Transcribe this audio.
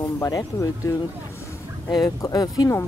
Repültünk. Finom.